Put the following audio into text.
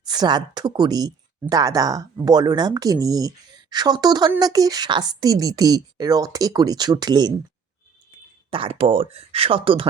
শ্রাদ্ধ করে দাদা বলরামকে নিয়ে শতধন্বাকে শাস্তি দিতে রথে করে ছুটলেন। তারপর শতধন্বা।